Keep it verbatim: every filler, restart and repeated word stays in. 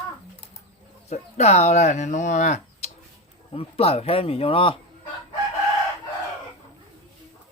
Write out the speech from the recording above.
Sợ đào này nó nè. Nó plở thêm mình cho nó.